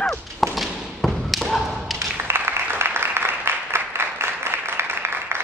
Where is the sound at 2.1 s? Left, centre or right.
Right.